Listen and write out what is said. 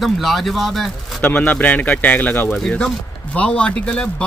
एकदम लाजवाब है। तमन्ना ब्रांड का टैग लगा हुआ है एकदम वाव आर्टिकल है।